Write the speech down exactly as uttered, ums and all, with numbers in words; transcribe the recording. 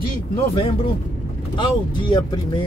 De novembro ao dia primeiro.